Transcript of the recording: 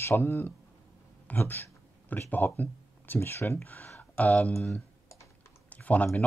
Schon hübsch, würde ich behaupten. Ziemlich schön. Hier vorne haben wir